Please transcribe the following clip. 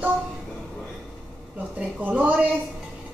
Los tres colores.